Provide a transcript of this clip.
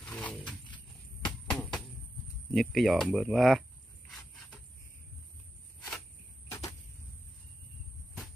Nhức cái giò bên quá.